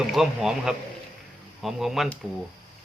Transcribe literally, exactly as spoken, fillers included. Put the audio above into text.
ความหอมครับ หอมของมันปู